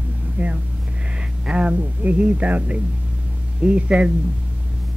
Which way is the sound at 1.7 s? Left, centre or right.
Right.